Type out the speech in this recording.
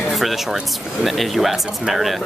For the shorts in the US, it's Meredith.